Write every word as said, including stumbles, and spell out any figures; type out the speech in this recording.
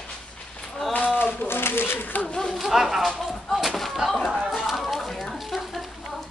Oh, boy, here she comes. Uh-oh. Oh, oh, oh.